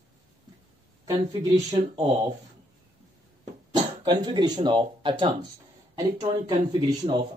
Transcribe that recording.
Configuration of atoms, electronic configuration of